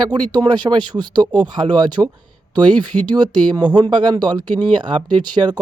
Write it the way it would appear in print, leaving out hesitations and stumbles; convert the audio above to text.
আশা করি তোমরা সবাই সুস্থ ও ভালো আছো। তো এই ভিডিওতে মোহনবাগান দলকে নিয়ে আপডেট শেয়ার।